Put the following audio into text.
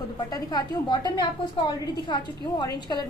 दुपट्टा दिखाती हूँ। बॉटम में आपको इसका ऑलरेडी दिखा चुकी हूँ, ऑरेंज कलर।